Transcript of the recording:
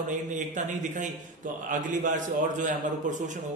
ने एकता नहीं दिखाई तो अगली बार से और जो है हमारे ऊपर शोषण होगा।